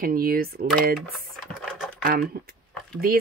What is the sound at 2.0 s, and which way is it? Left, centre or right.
Speech, right.